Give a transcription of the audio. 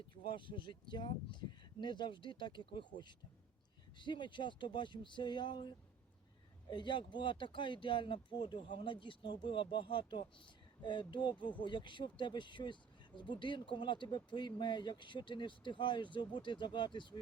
У ваше життя не завжди так, як ви хочете. Всі ми часто бачимо серіали, як була така ідеальна подруга, вона дійсно робила багато доброго. Якщо в тебе щось з будинком, вона тебе прийме, якщо ти не встигаєш з роботи забрати свою.